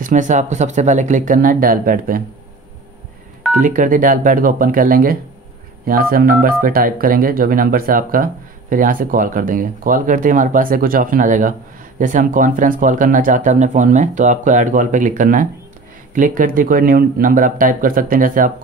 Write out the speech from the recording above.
इसमें से आपको सबसे पहले क्लिक करना है डायल पैड पे। क्लिक करते ही डायल पैड को ओपन कर लेंगे। यहाँ से हम नंबर्स पे टाइप करेंगे जो भी नंबर से आपका, फिर यहाँ से कॉल कर देंगे। कॉल करते ही हमारे पास से कुछ ऑप्शन आ जाएगा। जैसे हम कॉन्फ्रेंस कॉल करना चाहते हैं अपने फ़ोन में तो आपको ऐड कॉल पे क्लिक करना है। क्लिक करते ही कोई न्यू नंबर आप टाइप कर सकते हैं, जैसे आप।